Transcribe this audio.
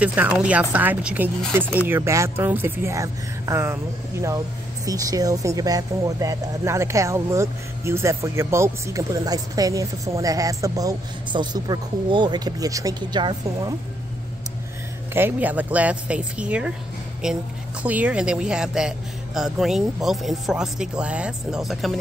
It's not only outside, but you can use this in your bathrooms if you have, you know, seashells in your bathroom or that nautical look. Use that for your boats. You can put a nice plant in for someone that has a boat. So super cool. Or it could be a trinket jar for them. Okay, we have a glass vase here in clear, and then we have that green, both in frosted glass, and those are coming